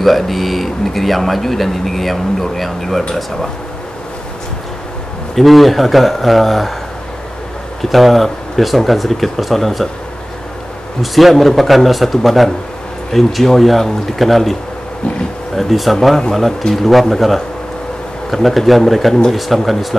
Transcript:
Juga di negeri yang maju dan di negeri yang mundur yang di luar daripada Sabah. Ini agak kita pesongkan sedikit persoalan, Ustaz. USIA merupakan satu badan NGO yang dikenali di Sabah, malah di luar negara, kerana kerja mereka ini mengislamkan Islam.